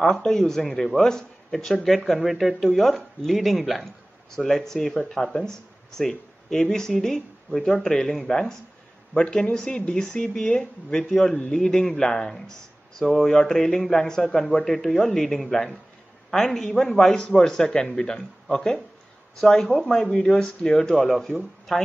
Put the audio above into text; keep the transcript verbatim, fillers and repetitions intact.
After using reverse, it should get converted to your leading blank. So let's see if it happens. See, A B C D with your trailing blanks, but can you see D C B A with your leading blanks? So your trailing blanks are converted to your leading blank, and even vice versa can be done. Okay, so I hope my video is clear to all of you. Thank